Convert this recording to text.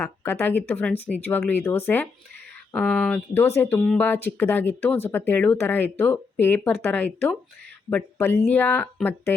ಸಖತ್ತಾಗಿತ್ತು friends ನಿಜವಾಗ್ಲೂ ಈ ದೋಸೆ. ದೋಸೆ ತುಂಬ ಚಿಕ್ಕದಾಗಿತ್ತು, ಒಂದು ಸ್ವಲ್ಪ ತೆಳು ಥರ ಇತ್ತು, ಪೇಪರ್ ಥರ ಇತ್ತು. ಬಟ್ ಪಲ್ಯ ಮತ್ತು.